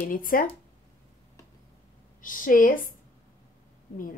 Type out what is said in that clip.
Jedinice, 6 minus.